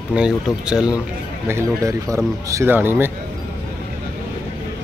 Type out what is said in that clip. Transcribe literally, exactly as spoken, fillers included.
अपने YouTube channel Mehlu dairy farm Sidhani में।